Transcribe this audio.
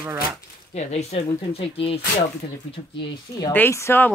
Yeah, they said we couldn't take the AC out because if we took the AC out... They saw